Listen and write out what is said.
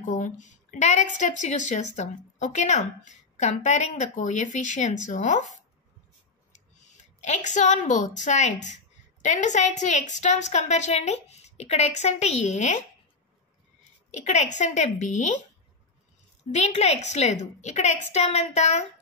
Direct steps use చేస్తాం, ఓకేనా? Comparing the coefficients of x on both sides. రెండు sides X terms compare చేయండి. ఇక్కడ ఎక్స్ అంటే ఏ, ఇక్కడ ఎక్స్ అంటే బి, దీంట్లో ఎక్స్ లేదు. ఇక్కడ ఎక్స్ టర్మ్ ఎంత?